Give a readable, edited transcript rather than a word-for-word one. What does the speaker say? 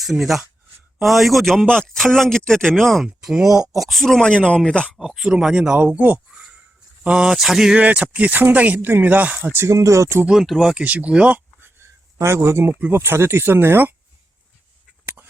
있습니다. 아, 이곳 연밭 산란기 때 되면 붕어 억수로 많이 나옵니다. 억수로 많이 나오고, 자리를 잡기 상당히 힘듭니다. 지금도요, 두 분 들어와 계시고요. 아이고, 여기 뭐 불법 자재도 있었네요.